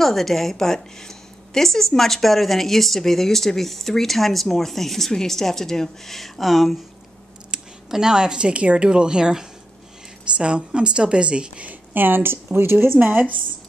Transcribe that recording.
Of the day, but this is much better than it used to be. There used to be 3 times more things we used to have to do. But now I have to take care of Doodle here. So I'm still busy. And we do his meds.